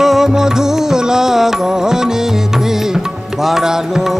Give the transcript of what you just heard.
মধু লগনেতে বাড়ালো।